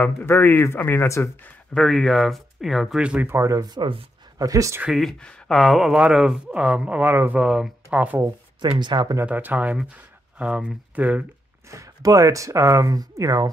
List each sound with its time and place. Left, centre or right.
0.0 s speech: left
1.7 s speech: centre
3.0 s speech: centre
3.3 s speech: right
5.2 s a sound: centre
5.6 s speech: centre; by 7.3 s right
7.3 s speech: centre
8.5 s speech: right
9.2 s speech: right
11.7 s speech: right